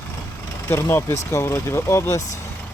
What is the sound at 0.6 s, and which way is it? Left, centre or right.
Speech, left.